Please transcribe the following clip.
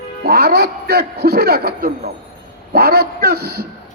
ভারতকে খুশি রাখার জন্য, ভারতকে।